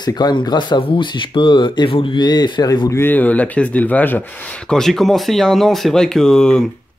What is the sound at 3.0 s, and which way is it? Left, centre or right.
Speech, left.